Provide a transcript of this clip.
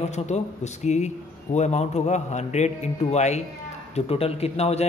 हो तो उसकी वो अमाउंट होगा 100 इंटू वाई, जो टोटल कितना हो जाएगा।